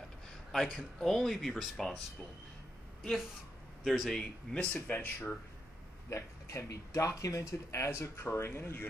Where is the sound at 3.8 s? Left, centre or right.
Centre.